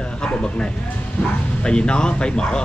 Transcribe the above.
hốc bầu mực này, tại vì nó phải mở.